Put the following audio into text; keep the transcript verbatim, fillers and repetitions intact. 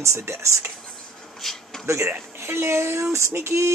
The desk. Look at that. Hello, Sneaky.